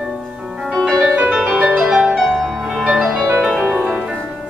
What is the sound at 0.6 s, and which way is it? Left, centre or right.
Music, centre.